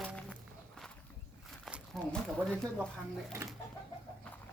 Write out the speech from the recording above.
ห้องมันก็บ่ได้เส้นว่าพังเลย.